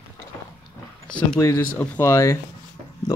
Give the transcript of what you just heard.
Simply just apply the